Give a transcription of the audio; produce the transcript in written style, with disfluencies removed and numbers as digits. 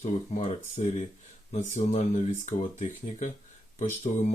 Поштових марок серії "Національна військова техніка", поштові.